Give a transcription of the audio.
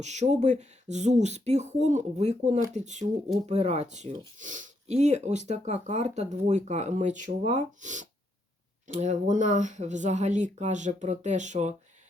Щоби з успіхом виконати цю операцію. І ось така карта, двойка мечова. Вона взагалі каже про те, що